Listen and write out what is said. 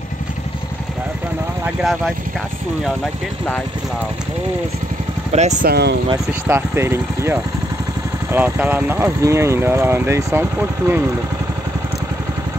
Dá pra nós lá gravar e ficar assim, ó, naquele naipe lá, ó. Moço, pressão, essa starter aqui, ó. Olha lá, tá lá novinha ainda, olha lá, andei só um pouquinho ainda.